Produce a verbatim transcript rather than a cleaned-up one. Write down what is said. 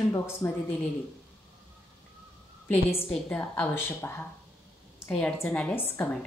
बॉक्समध्ये दिलेली प्लेलिस्ट एकदा अवश्य पहा. काही अडचण आल्यास कमेंट.